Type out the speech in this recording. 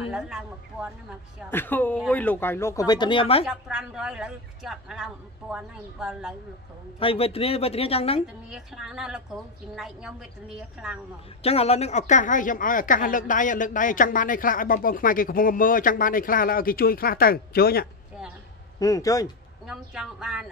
ឥឡូវឡើង1000មកខ្ចប់ អូយលោកហើយលោកក៏វេទនាម៉េច ខ្ចប់500ឥឡូវខ្ចប់ឡើង1000ហើយបើឥឡូវលោកគ្រូ ហើយវេទនាយ៉ាងហ្នឹង វេទនាខ្លាំងណាស់លោកគ្រូចំណែកខ្ញុំវេទនាខ្លាំងហ្មង ចឹងឥឡូវហ្នឹងឱកាសហើយខ្ញុំឲ្យឱកាសលើកដៃលើកដៃចង់បានអីខ្លះឲ្យបងប្អូនខ្មែរគេកំពុងមើលចង់បានអីខ្លះឥឡូវឲ្យគេជួយខ្លះទៅជួយ ចា ជួយ ខ្ញុំចង់បាន។